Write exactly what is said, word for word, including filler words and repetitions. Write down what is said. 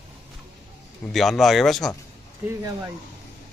ध्यान रहा गया इसका। ठीक है भाई।